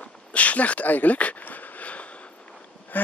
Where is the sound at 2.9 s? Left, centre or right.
Left.